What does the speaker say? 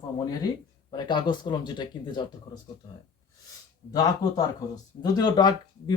মনিহারি মানে কাগজ কলম যেটা কিনতে যে অর্থ খরচ করতে হয়। ডাক ও তার খরচ, যদিও ডাক।